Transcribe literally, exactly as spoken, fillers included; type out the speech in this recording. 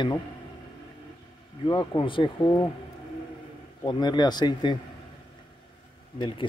Yo aconsejo ponerle aceite del que